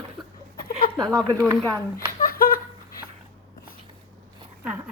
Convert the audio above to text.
เดี๋ยวเราไปลุ้นกัน อ่ะ